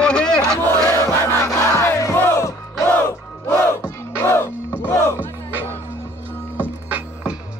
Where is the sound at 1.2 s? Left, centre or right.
Left.